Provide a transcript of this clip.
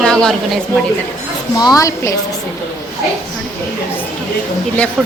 ಚೆನ್ನಾಗಿ ಆರ್ಗನೈಸ್ ಮಾಡಿದ್ದಾರೆ. Small places ಇದು. ಇಲ್ಲೇ ಫುಡ್.